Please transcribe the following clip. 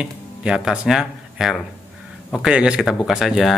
Di atasnya R. Oke ya guys, kita buka saja.